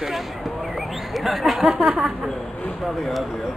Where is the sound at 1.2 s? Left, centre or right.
Centre.